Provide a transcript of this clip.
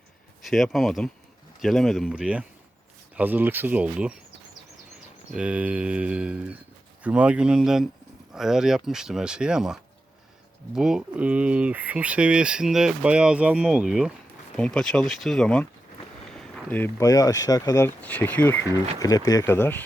Şey yapamadım. Gelemedim buraya. Hazırlıksız oldu. Cuma gününden ayar yapmıştım her şeyi ama bu su seviyesinde bayağı azalma oluyor. Pompa çalıştığı zaman bayağı aşağı kadar çekiyor suyu, klepeye kadar.